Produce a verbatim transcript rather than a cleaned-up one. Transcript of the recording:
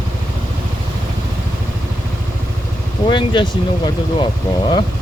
보행자 신호가 들어왔고.